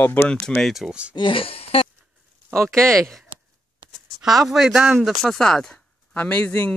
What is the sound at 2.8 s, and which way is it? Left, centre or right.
Speech, right.